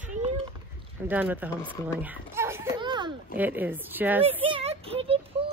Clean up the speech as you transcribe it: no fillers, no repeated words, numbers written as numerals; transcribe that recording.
I'm done with the homeschooling. It is just...